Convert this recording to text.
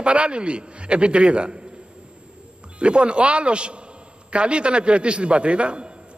Παράλληλη επιτρίδα. Λοιπόν, ο άλλος καλείται να υπηρετήσει την πατρίδα.